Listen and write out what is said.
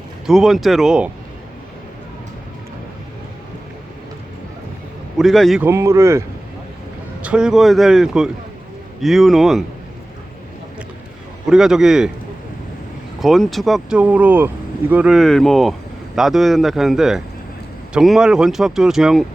두 번째로 우리가 이 건물을 철거해야 될 그 이유는 우리가 저기 건축학적으로 이거를 뭐 놔둬야 된다 하는데 정말 건축학적으로 중요한.